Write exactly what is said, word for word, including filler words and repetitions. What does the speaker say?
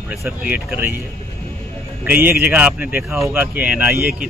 Pressure create कर रही है। कई एक जगह आपने देखा होगा कि एन आई ए की।